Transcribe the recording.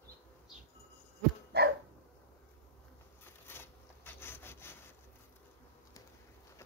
(no speech)